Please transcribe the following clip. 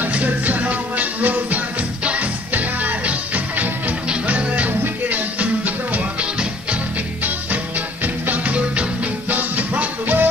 Sits at home and rolls her spastic eyes. When the weekend through the door. From the world.